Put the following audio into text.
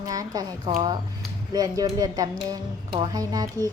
งานก็ให้ขอเลื่อนยศเลื่อนตำแหน่ง ขอให้หน้าที่